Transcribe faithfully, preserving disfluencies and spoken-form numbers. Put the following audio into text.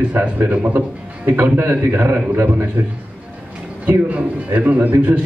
सास फेरेर मतलब एक घन्टा जति घारा घुर्रा बनाइसकेपछि के गर्नु हेर्नु न दिउँसो।